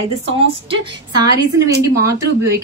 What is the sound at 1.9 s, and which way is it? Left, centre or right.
Speech, centre.